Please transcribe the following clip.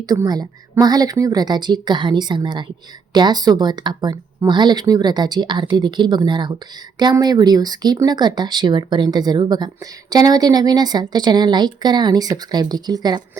तुम्हाला महालक्ष्मी व्रताची कहाणी सांगणार आहे. त्याचसोबत आपण महालक्ष्मी व्रताची आरती देखील बघणार आहोत. त्यामुळे व्हिडिओ स्किप न करता शेवटपर्यंत जरूर बघा. चॅनलवरती नवीन असाल तर चॅनल लाईक करा आणि सबस्क्राईब देखील करा.